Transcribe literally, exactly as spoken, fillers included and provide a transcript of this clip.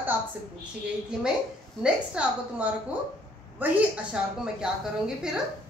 आपसे पूछी गई थी मैं। नेक्स्ट आपको तुम्हारे को वही अशार को मैं क्या करूँगी फिर।